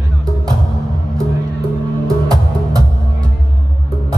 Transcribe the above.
(no speech)